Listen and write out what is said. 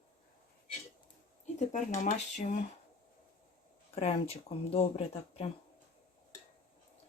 І тепер намащуємо кремчиком. Добре, так прям.